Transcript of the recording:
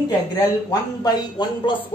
Integral 1 by 1 plus.